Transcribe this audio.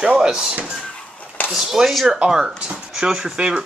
Show us. Display your art. Show us your favorite.